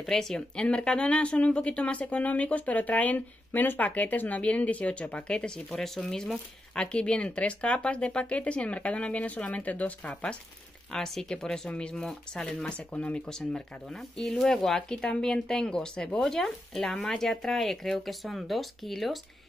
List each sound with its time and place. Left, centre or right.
0.0 s speech: centre; by 10.1 s left
10.9 s speech: centre
12.7 s speech: left
13.3 s speech: centre